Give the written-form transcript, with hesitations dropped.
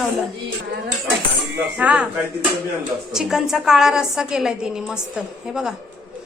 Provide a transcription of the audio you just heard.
हा. काहीतरी कमी आणलं असतं. चिकनचा काळा रस्सा केलाय तिने मस्त. हे बघा.